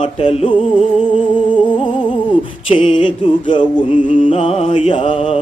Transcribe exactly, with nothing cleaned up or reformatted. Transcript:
మాటలు చేదుగా ఉన్నాయా?